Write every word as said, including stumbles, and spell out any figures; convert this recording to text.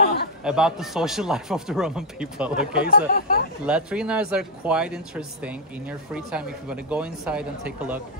About the social life of the Roman people, okay? So latrinas are quite interesting. In your free time, if you want to go inside and take a look.